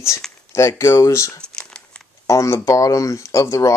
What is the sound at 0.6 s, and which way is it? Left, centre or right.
Speech, left.